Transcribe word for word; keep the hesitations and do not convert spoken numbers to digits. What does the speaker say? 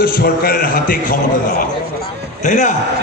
সরকারের হাতে ক্ষমতা দেওয়া, তাই না?